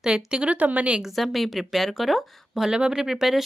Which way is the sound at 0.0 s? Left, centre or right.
Right.